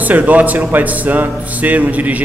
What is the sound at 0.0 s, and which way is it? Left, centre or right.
Speech, right.